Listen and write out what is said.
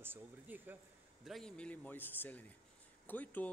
Се увредиха, драги мили мои съселени, които